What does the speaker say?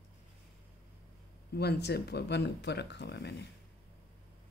1 से ऊपर 1 ऊपर रखा हुआ है मैंने।